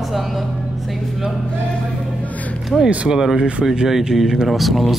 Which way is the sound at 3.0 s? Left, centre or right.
Centre.